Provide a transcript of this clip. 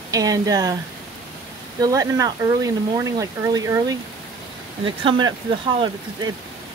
And they're letting them out early in the morning, like early, early. And they're coming up through the holler because